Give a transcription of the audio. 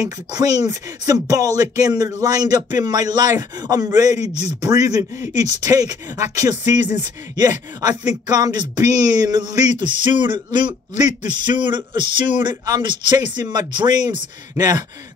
Queens, symbolic, and they're lined up in my life. I'm ready, just breathing each take. I kill seasons. Yeah, I think I'm just being a lethal shooter, lethal shooter, a shooter. I'm just chasing my dreams. Now,